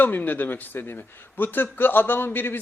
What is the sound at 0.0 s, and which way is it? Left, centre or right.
Speech, left.